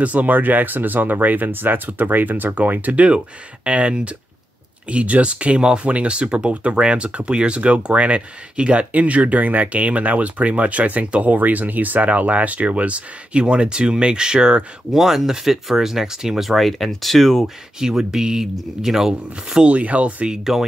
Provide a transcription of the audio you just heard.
As Lamar Jackson is on the Ravens, that's what the Ravens are going to do. And he just came off winning a Super Bowl with the Rams a couple years ago. Granted, he got injured during that game, and that was pretty much, I think, the whole reason he sat out last year was he wanted to make sure, one, the fit for his next team was right, and two, he would be, fully healthy going